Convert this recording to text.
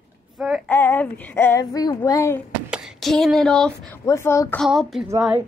For every way. Kicking it off with a copyright.